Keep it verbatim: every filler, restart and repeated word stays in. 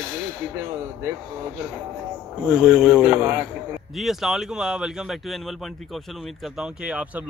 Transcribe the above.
कितने देख उधर। ओए होए होए होए। जी अस्सलाम वालेकुम, welcome back to Animal Point Peak Official। उम्मीद करता हूँ कि आप सब।